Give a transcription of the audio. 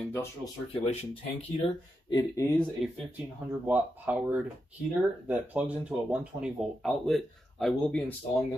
Industrial circulation tank heater. It is a 1500 watt powered heater that plugs into a 120 volt outlet. I will be installing this.